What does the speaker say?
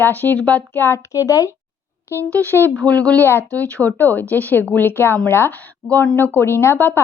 আশীর্বাদকে আটকে দেয়। কিন্তু সেই ভুলগুলি এতই ছোট যে সেগুলিকে আমরা গণ্য করি না বা।